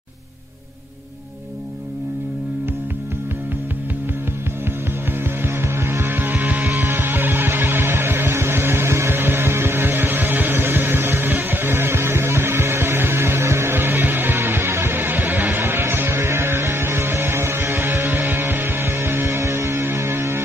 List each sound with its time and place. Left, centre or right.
5.4 s music: right